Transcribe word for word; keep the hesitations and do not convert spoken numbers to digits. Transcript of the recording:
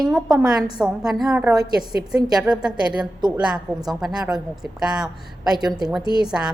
งบประมาณ สองพันห้าร้อยเจ็ดสิบ ซึ่งจะเริ่มตั้งแต่เดือนตุลาคม สองพันห้าร้อยหกสิบเก้า ไปจนถึงวันที่